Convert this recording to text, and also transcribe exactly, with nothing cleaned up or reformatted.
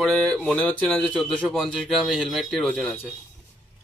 পরে মনে হচ্ছে না যে চোদ্দোশো পঞ্চাশ গ্রাম এই হেলমেটটির ওজন আছে।